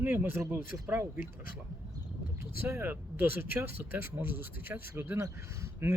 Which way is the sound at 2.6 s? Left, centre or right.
Right.